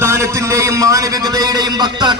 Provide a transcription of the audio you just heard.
ത്തിന്റെയും മാനവികതയുടെയും വക്താക്കൾ.